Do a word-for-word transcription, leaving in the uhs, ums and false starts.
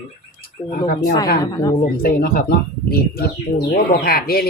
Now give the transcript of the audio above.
ปู ครับ ลม แนวทาง ใส่นะคะ ปูลมเซ่เนาะครับเนาะเลขติดปูโอ้บ่พลาดเด้.